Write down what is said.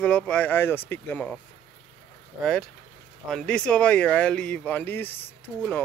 Up, I just pick them off, right? And this over here, I leave on these two now.